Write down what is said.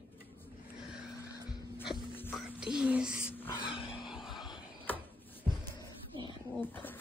Grab these. And we'll put